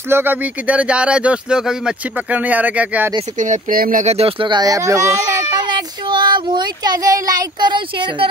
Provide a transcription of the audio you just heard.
लोग अभी किधर जा रहा है दोस्त लोग, अभी मच्छी पकड़ने जा रहा है क्या क्या देख सकते हैं। प्रेम नगर दोस्त लोग आए आप लोगों। Welcome back to Mohit channel, like करो, शेयर करो।